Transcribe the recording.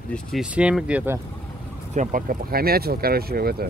10,7 где-то. Всем пока похомячил, короче, в это.